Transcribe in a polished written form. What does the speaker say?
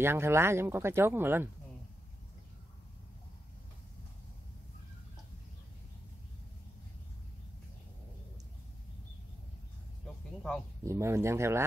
Văng theo lá giống có cái chốt mà lên. Ừ. Chốt trứng không? Gì mà mình văng theo lá.